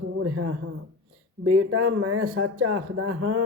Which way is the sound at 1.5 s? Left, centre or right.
Right.